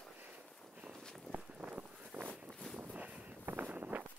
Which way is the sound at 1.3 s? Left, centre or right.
Right.